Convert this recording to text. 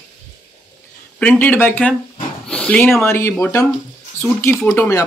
Printed back है, plane हमारी ये बॉटम। सूट की फोटो में।